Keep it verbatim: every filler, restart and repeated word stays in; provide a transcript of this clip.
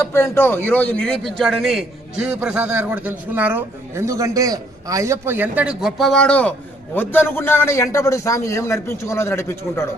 ఏంటో ఈరోజు నిరూపించాడని జీవి ప్రసాద్ గారు కూడా తెలుసుకున్నారు. ఎందుకంటే ఆ అయ్యప్ప ఎంతటి గొప్పవాడో, వద్దనుకున్నా కానీ ఎంటబడి స్వామి ఏం నడిపించుకోలేదో నడిపించుకుంటాడు.